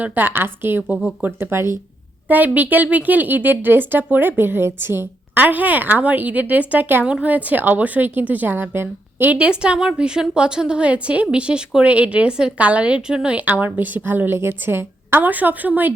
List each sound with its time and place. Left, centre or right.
0.0 s a woman's voice: right
2.2 s a woman's voice: right